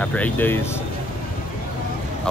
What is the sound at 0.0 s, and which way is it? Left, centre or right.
Speech, centre.